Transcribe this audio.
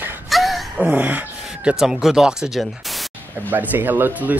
Get some good oxygen. Everybody say hello to Lucy.